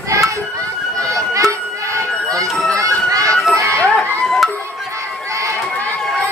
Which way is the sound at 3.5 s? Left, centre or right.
Right.